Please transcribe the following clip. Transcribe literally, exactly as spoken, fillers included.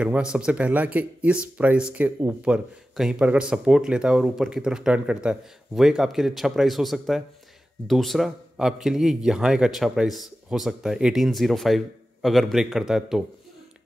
करूँगा। सबसे पहला कि इस प्राइस के ऊपर कहीं पर अगर सपोर्ट लेता है और ऊपर की तरफ टर्न करता है, वो एक आपके लिए अच्छा प्राइस हो सकता है। दूसरा, आपके लिए यहाँ एक अच्छा प्राइस हो सकता है, eighteen zero five अगर ब्रेक करता है तो।